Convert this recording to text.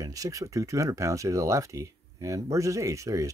6'2", 200 pounds. He's a lefty. And where's his age? There he is.